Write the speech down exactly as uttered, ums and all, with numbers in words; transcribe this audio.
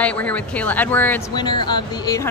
We're here with Kaela Edwards, winner of the eight hundred.